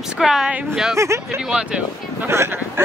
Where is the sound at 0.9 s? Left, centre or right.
Right.